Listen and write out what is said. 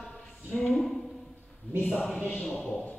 Through misapprehension of God.